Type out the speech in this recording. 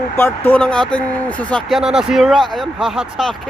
Part 2 ng ating sasakyan na nasira. Ayan, hahatsakin.